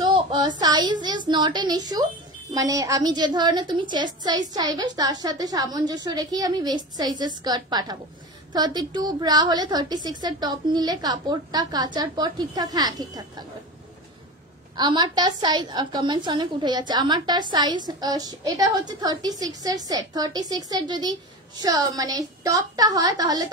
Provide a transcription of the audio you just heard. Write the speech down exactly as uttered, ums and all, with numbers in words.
তো size is not an issue. মানে আমি যে ধরনের তুমি চেস্ট সাইজ চাইবে, তার সাথে সামঞ্জস্য রেখেই আমি ওয়েস্ট সাইজের স্কার্ট পাঠাবো। Thirty two bra হলে থার্টি সিক্স এর টপ নিলে কাপড়টা কাচার পর ঠিকঠাক? হ্যাঁ, ঠিকঠাক থাকবে। আমারটার সাইজ, কমেন্টস অনেক উঠে যাচ্ছে। আমারটার সাইজ, এটা হচ্ছে থার্টি সিক্স এর set. Thirty six এর যদি মানে টপটা হয় তাহলে।